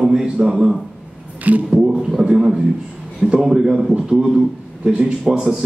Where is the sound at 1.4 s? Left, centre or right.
Right.